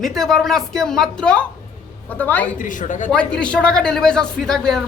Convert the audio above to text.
নিতে পারবেন আজকে মাত্র কত ভাই? 3500 টাকা। 3500 টাকা, delivery charge free থাকবে।